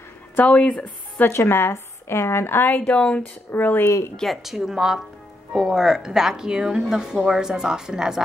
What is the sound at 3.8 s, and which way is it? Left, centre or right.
Speech, left.